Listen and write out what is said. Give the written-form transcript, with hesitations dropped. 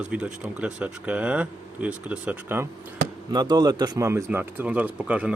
Widać tą kreseczkę. Tu jest kreseczka. Na dole też mamy znaki. To Wam zaraz pokażę na